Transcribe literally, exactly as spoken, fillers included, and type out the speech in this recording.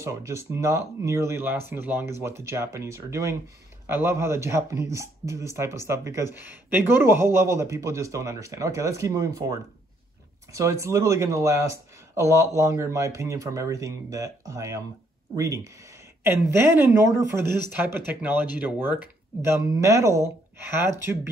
So just not nearly lasting as long as what the Japanese are doing. I love how the Japanese do this type of stuff because they go to a whole level that people just don't understand. Okay, let's keep moving forward. So it's literally gonna last a lot longer, in my opinion, from everything that I am reading. And then in order for this type of technology to work, the metal had to be